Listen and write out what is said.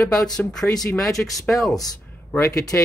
About some crazy magic spells where I could take